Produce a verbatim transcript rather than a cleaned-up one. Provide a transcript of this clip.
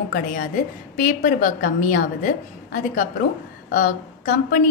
கிடையாது. Paper work கம்மியாகுது. அதுக்கப்புறம் கம்பெனி.